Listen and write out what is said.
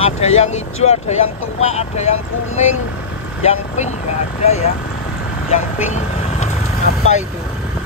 Ada yang hijau, ada yang tua, ada yang kuning, yang pink nggak ada ya. Yang pink apa itu?